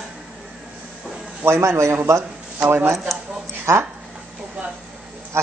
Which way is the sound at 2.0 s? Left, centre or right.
Right.